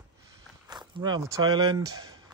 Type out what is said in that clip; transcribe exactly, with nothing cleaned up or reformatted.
Around the tail end.